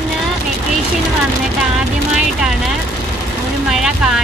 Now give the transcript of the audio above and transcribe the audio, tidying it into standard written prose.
ഇന്ന് വെക്കേഷൻ വന്നിട്ട് ആദ്യമായിട്ടാണ് ഒരു മഴ.